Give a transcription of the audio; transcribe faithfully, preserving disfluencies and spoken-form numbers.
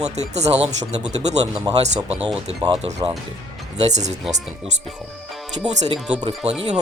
Та загалом, щоб не бути бидлом, намагаюся опановувати багато жанрів. Вдається з відносним успіхом. Чи був цей рік добрий в плані ігор?